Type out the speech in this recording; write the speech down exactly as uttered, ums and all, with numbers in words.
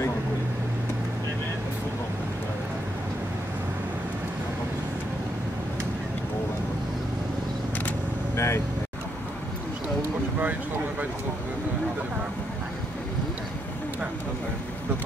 Nee. Als erbij is, dan weet ik dat we een Nou, dan dat.